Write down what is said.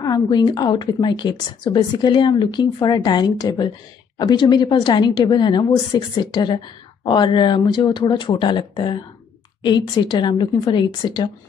I am going out with my kids. So basically I am looking for a dining table. अभी जो मेरे पास dining table है ना वो 6 सीटर है और मुझे वो थोड़ा छोटा लगता है। 8 seater, I am looking for 8 seater.